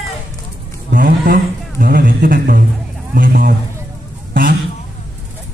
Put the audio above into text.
Đỗ Tuấn đổ ra điểm cho Thanh Bự 11-8.